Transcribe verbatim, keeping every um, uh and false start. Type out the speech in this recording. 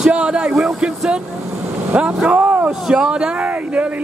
Sade Wilkinson. Up, oh, Sade nearly.